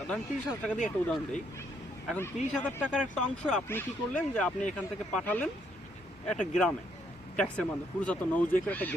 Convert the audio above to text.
ধরেন 30,000 টাকা দিয়ে একটা উদাহরণ দিই। এখন 30,000 টাকার একটা অংশ আপনি কি করলেন যে আপনি এখান থেকে পাঠালেন একটা গ্রামে ট্যাক্সের মাধ্যমে, ফুরুসাতো নৌজেকের একটা।